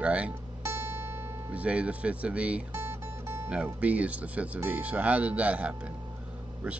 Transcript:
Right? Is A the fifth of E? No, B is the fifth of E. So how did that happen?